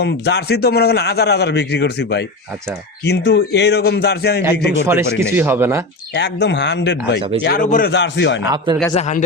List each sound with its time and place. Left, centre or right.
0.0 s speech: left
5.2 s speech: centre
6.1 s speech: left
7.2 s speech: centre
7.4 s speech: left
8.4 s speech: centre
8.9 s a man's voice: left